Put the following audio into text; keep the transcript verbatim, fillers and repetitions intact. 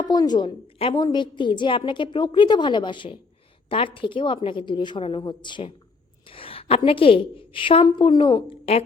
আপনজন, এমন ব্যক্তি যে আপনাকে প্রকৃত ভালোবাসে, তার থেকেও আপনাকে দূরে সরানো হচ্ছে। আপনাকে সম্পূর্ণ এক।